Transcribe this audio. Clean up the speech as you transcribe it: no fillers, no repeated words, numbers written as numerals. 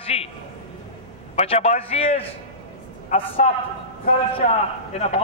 بچه بازی is a sub-culture in.